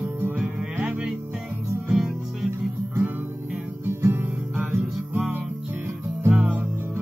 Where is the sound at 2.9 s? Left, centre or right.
Right.